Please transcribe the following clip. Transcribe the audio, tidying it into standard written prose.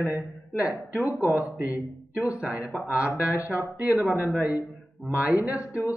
അല്ലെ? 2 cos t, 2 sine. അപ്പൊ R dash of T എന്ന് പറഞ്ഞ എന്തായി? Minus two.